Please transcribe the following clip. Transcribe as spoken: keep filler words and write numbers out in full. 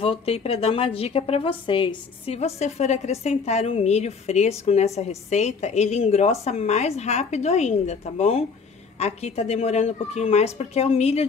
Voltei para dar uma dica para vocês. Se você for acrescentar um milho fresco nessa receita, ele engrossa mais rápido ainda, tá bom? Aqui tá demorando um pouquinho mais porque é o milho.